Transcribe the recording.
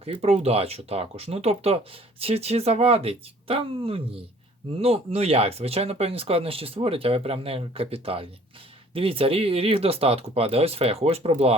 І про удачу також. Ну, тобто, чи завадить? Та ну ні. Ну як, звичайно, певні складнощі створить, але прям не капітальні. Дивіться, ріг достатку падає, ось феху, ось про благо.